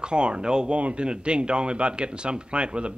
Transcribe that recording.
Corn. The old woman's been a ding-dong about getting some to plant with a